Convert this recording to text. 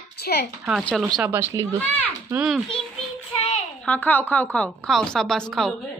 6। हाँ चलो शाबाश, लिख दो। 3 3 6। हाँ खाओ खाओ खाओ खाओ, शाबाश खाओ।